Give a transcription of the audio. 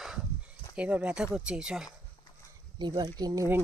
এবার ব্যথা করছে এইসব লিভার কিডনি।